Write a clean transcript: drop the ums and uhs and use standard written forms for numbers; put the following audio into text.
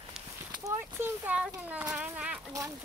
14,000 and I'm at 1.